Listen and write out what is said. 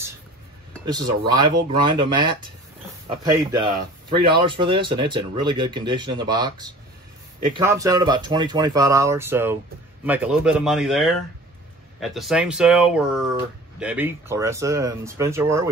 This is a Rival Grind-O-Mat. I paid $3 for this, and it's in really good condition in the box. It comps out at about $20, $25, so make a little bit of money there. At the same sale where Debbie, Clarissa, and Spencer were,